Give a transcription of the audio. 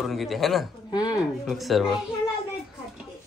करून घेते है ना मिक्सरवर.